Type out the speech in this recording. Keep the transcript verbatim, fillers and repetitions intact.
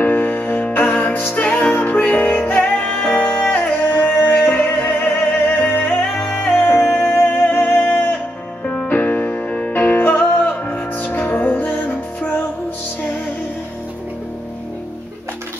I'm still breathing. Oh, it's cold and I'm frozen.